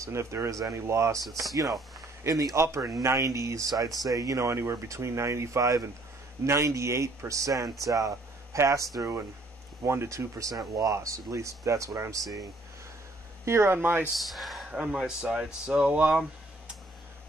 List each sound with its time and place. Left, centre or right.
0.0 s speech: right
2.2 s speech: right
13.5 s speech: right
14.1 s speech: centre
14.7 s speech: centre